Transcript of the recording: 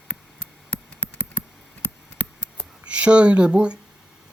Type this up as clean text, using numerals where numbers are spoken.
Şöyle bu.